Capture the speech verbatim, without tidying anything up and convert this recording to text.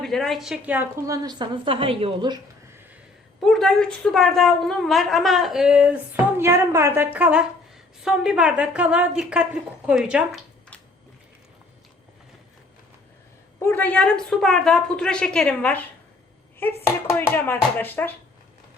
Ayçiçek yağı kullanırsanız daha iyi olur. Burada üç su bardağı unum var ama e, son yarım bardak kala, son bir bardak kala dikkatli koyacağım. Burada yarım su bardağı pudra şekerim var. Hepsini koyacağım arkadaşlar.